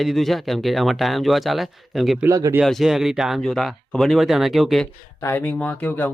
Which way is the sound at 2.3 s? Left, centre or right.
Right.